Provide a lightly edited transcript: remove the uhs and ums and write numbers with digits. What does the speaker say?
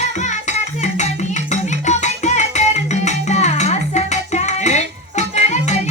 Starch பண்ணி துணி துவைக்க தெரிஞ்சிருந்தா ஆசை மச்சானே உங்களை.